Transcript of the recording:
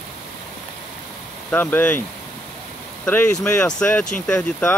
Também 367 interditado.